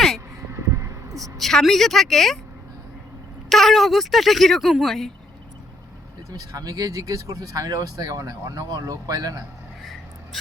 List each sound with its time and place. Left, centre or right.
0.5 s a sound: right
1.2 s a woman's voice: centre
3.5 s speech: centre
6.3 s speech: right